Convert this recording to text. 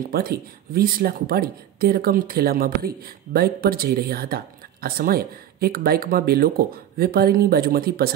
બેંકમાંથી 20 લાખ ઉપાડી તે રકમ થેલામાં ભરી બાઇક પર જઈ રહ્યા હતા. આ સમયે એક બાઇકમાં બે લોકો વેપારીની બાજુમાંથી પસાર.